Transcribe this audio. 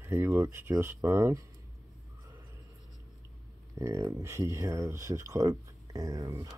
He looks just fine. And he has his cloak and